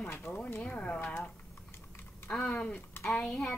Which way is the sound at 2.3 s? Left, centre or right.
Centre.